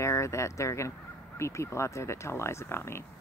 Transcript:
That there are going to be people out there that tell lies about me.